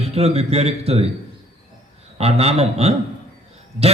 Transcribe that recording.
లిస్టులో మీ పేరు ఎక్కుతుంది ఆ నామం.